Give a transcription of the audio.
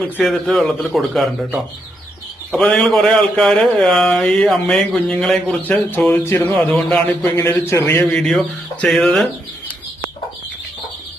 Mix ചെയ്തിട്ട് വെള്ളത്തിൽ കൊടുക്കാറുണ്ട് കേട്ടോ. അപ്പൊ നിങ്ങൾ കുറെ ആൾക്കാർ ഈ അമ്മയും കുഞ്ഞുങ്ങളെയും കുറിച്ച് ചോദിച്ചിരുന്നു. അതുകൊണ്ടാണ് ഇപ്പൊ ഇങ്ങനെ ഒരു ചെറിയ വീഡിയോ ചെയ്തത്.